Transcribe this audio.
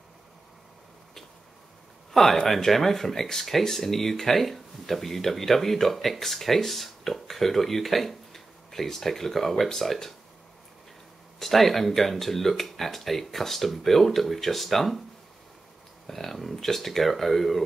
Hi, I'm JMO from Xcase in the UK, www.xcase.co.uk. Please take a look at our website. Today I'm going to look at a custom build that we've just done, just to go over